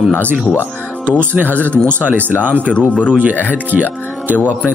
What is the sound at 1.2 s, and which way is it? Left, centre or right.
Speech, right.